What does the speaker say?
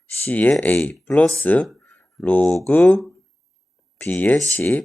C의 A 플러스 로그 B의 C.